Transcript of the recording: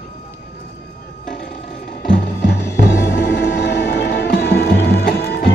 (no speech)